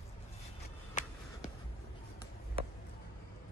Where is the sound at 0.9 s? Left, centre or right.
Left.